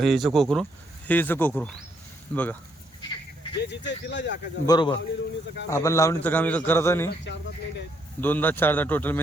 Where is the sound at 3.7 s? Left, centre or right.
Left.